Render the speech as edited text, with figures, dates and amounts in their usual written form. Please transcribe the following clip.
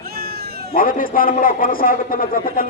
మొదటి స్థానంలో కొనసాగుతున్న జత కన్నా.